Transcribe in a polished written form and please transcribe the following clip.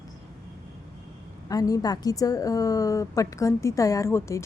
आणि बाकीचं पटकन ती तयार होते.